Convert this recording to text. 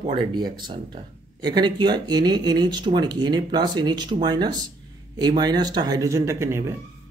পরের রিয়াকশানটা এখানে কি হয়, NaNH2 মানে কি Na plus NH2 minus, এই মাইনাসটা হাইড্রোজেনটাকে নেবে।